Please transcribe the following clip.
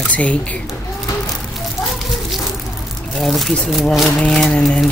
Take the other piece of the rubber band and then